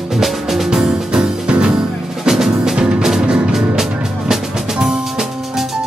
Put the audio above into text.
(no speech)